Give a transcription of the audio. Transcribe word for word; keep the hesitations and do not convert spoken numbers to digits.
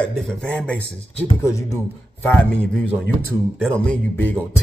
Different fan bases. Just because you do five million views on YouTube, that don't mean you big on TikTok.